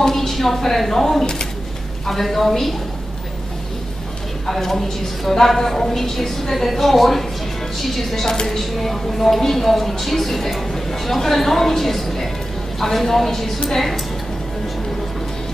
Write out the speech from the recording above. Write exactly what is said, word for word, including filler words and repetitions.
Mii, cine oferă nouă mii? Avem nouă mii? Avem o mie cinci sute odată, o mie cinci sute de două ori și cinci sute șaptezeci și unu cu nouă mii, nouă mii cinci sute. Cine oferă nouă mii cinci sute? Avem nouă mii cinci sute?